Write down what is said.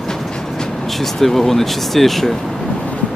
Чистые вагоны, чистейшие.